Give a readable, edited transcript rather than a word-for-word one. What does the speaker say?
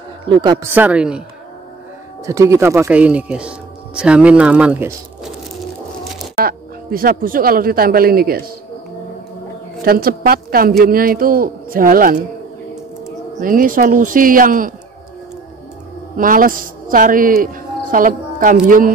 Luka besar ini. Jadi kita pakai ini guys, jamin aman guys. Bisa busuk kalau ditempel ini guys, dan cepat kambiumnya itu jalan. Nah, ini solusi yang males cari salep kambium.